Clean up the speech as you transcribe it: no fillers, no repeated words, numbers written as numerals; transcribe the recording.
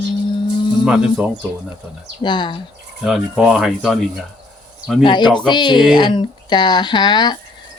มันมาถึงสองตัวนะตอนนั้น จ้า แล้วนี่พอให้ตอนนี้ก็มันมี 9 กับ 4 อันจะหา